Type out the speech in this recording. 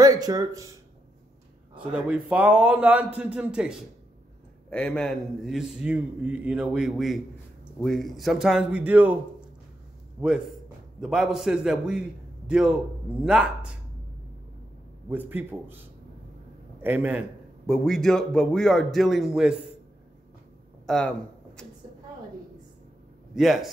Pray, church, so that we fall not into temptation. Amen. You know, we sometimes we deal with, the Bible says that we deal not with peoples. Amen. But we are dealing with principalities. Yes.